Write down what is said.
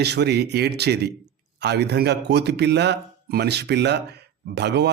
ఏడ్చేది. ఆ విధంగా కోతిపిల్ల, మనిషి పిల్ల భగవాన్.